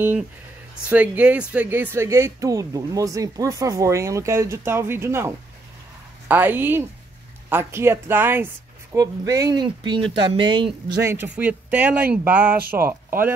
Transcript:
Esfreguei, esfreguei, esfreguei tudo. Mozinho, por favor, hein? Eu não quero editar o vídeo, não. Aí, aqui atrás, ficou bem limpinho também. Gente, eu fui até lá embaixo, ó. Olha.